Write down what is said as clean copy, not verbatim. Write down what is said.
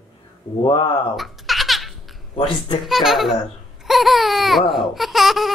Wow, what is the color? Wow.